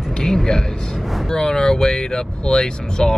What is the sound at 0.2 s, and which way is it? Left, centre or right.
Speech, left.